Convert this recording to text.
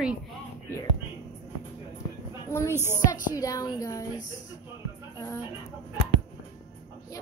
Here. Let me set you down, guys. Yep.